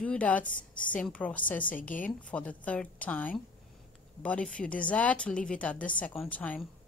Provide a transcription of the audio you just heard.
Do that same process again for the third time, but if you desire to leave it at this second time,